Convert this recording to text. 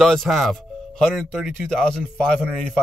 Does have 132,585